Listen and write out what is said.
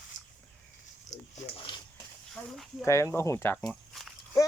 ไก่มันบ่หูจักเนาะ